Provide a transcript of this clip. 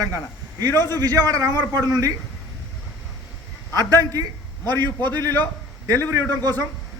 తెలంగాణ. ఈరోజు విజయవాడ రామవరప్పాడు నుండి అద్దంకి మరియు పొదిలిలో డెలివరీ ఇవ్వడం కోసం.